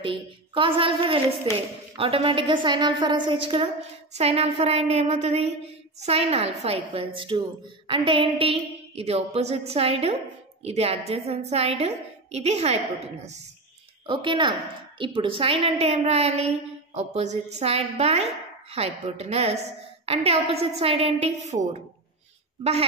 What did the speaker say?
Cos alpha తెలిస్తే ఆటోమేటిక్గా sign alpha రాసేయచ్చు కదా. సైన్ ఆల్ఫా రాయండి, ఏమవుతుంది? Sine alpha equals to అంటే ఏంటి? ఇది ఆపోజిట్ సైడ్, ఇది అడ్జసెంట్ సైడ్, ఇది హైపోటనస్. ఓకేనా? ఇప్పుడు సైన్ అంటే ఏం రాయాలి? Opposite side by hypotenuse. అంటే ఆపోజిట్ సైడ్ ఏంటి? 4 బై.